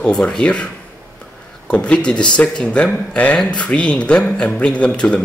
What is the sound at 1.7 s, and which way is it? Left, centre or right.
Speech, centre.